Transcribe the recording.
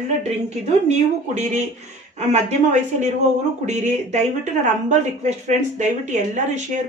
Drink ಇದು. ನೀವು ಕುಡೀರಿ, ಮಧ್ಯಮ ವಯಸ್ಸಲ್ಲಿರುವವರು ಕುಡೀರಿ. ದಯವಿಟ್ಟು ನನ್ನ humble request friends, ದಯವಿಟ್ಟು ಎಲ್ಲರೂ ಶೇರ್.